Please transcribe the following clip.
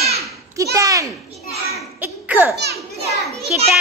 Kitten. இக்கு. Kitten.